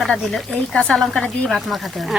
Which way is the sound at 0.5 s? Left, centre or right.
Centre.